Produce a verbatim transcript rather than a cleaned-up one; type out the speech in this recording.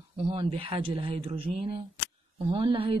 وهون بحاجة لهيدروجينة، وهون لهيدروجين.